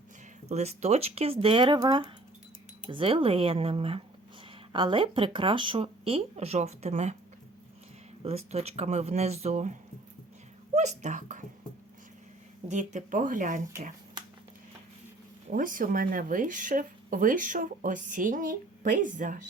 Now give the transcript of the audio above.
Листочки з дерева зеленими, але прикрашу і жовтими листочками внизу. Ось так. Діти, погляньте. Ось у мене вийшов осінній пейзаж.